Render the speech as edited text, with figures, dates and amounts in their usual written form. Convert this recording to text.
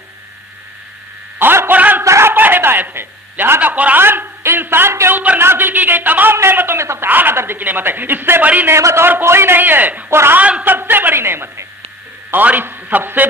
और कुरान सरापा हिदायत है। लिहाजा कुरान इंसान के ऊपर नाजिल की गई तमाम नेमतों में सबसे आला दर्जे की नेमत है। इससे बड़ी नेमत और कोई नहीं है। कुरान सबसे बड़ी नेमत है। और इस सबसे